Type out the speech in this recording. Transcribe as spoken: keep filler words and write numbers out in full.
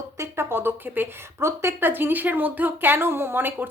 প্রত্যেকটা পদক্ষেপে, প্রত্যেকটা জিনিসের মধ্যেও কেন মনে করছে।